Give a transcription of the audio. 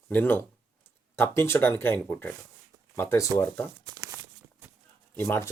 నిన్ను తప్పించడానికి ఆయన పుట్టాడు. మత్తయి సువార్త ఈ మాట.